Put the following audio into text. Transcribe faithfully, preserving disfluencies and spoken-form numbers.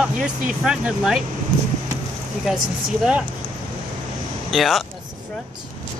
Here's the front headlight. If you guys can see that. Yeah. That's the front.